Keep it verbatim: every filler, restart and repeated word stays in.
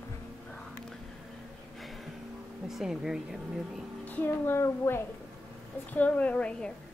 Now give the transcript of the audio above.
This ain't a very good movie. Killer whale. There's killer whale right here.